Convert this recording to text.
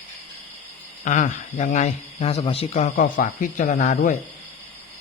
ยังไงนะสมาชิกก็ฝากพิจารณาด้วย